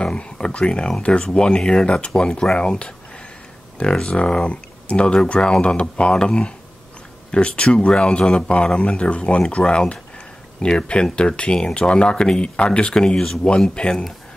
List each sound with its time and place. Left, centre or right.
0.0 s speech: left
4.0 s speech: left